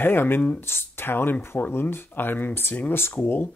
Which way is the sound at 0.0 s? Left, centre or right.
Left.